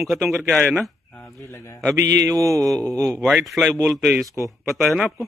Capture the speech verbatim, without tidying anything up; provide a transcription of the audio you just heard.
खत्म करके आए ना? हाँ, अभी लगाया। अभी ये वो, वो वाइट फ्लाई बोलते हैं इसको, पता है ना आपको?